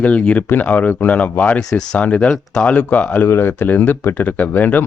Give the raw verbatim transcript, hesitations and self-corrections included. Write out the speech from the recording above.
இருப்பின் அவர்களுக்குண்டான வாரிசு சான்றிதழ் தாலுகா அலுவலகத்திலிருந்து பெற்றிருக்க வேண்டும்.